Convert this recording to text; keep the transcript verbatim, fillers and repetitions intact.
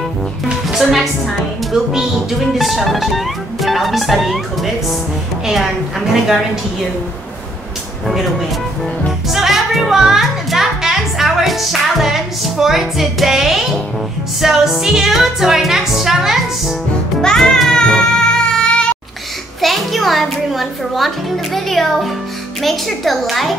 So next time, we'll be doing this challenge again, and I'll be studying Cubix, and I'm gonna guarantee you, I'm gonna win. So everyone, that ends our challenge for today. So see you to our next challenge. Bye! Thank you everyone for watching the video. Make sure to like,